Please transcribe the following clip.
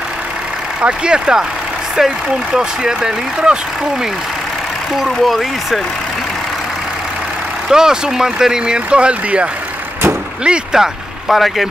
Aquí está, 6.7 litros Cummins, turbo diésel. Todos sus mantenimientos al día. Lista para que